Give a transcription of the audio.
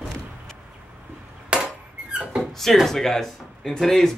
Seriously, guys, in today's